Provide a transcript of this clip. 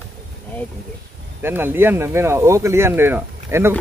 නෑ ඉතින්. දැන් නම් ලියන්න වෙනවා. ඕක ලියන්න වෙනවා. එන්නකෝ.